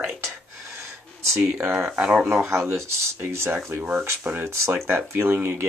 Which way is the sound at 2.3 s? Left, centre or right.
Right.